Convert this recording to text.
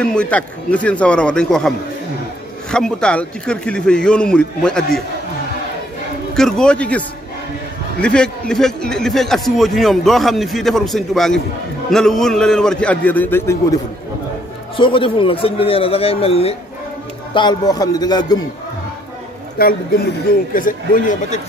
Muy tàkk nga seen sawara wa dañ koo xam. Xam bu taal ci kër kilifa yi yoonu murit mooy addiya. Kër goo ci gis li feeg agsi woo ci ñoom doo xam ni fii defaru sëñ Tuubaa ngi fi, na la wóor la leen war ci addiya dañ koo deful. Soo ko deful nag, sëñ bi nee na da ngay mel ni taal boo xam ne dangaa gëmm, taal bu gëmm di dóomu kese boo ñëwee ba teg.